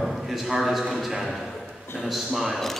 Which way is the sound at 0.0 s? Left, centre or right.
Centre.